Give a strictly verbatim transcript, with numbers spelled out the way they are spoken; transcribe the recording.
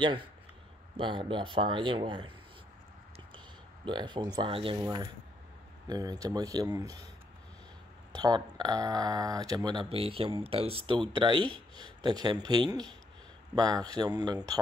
ចឹងបាទដូចអា five អញ្ចឹងបាទដូច iPhone ប្រាំអញ្ចឹងបាទហ្នឹងចាំមើលខ្ញុំថតអឺចាំមើលដល់ពេលខ្ញុំទៅស្ទូចត្រីទៅ camping បាទខ្ញុំនឹងថត។